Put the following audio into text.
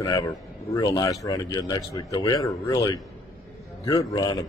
Going to have a real nice run again next week, though. We had a really good run of